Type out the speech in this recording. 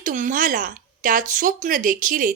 तुम्हाला त्यात स्वप्न देखील.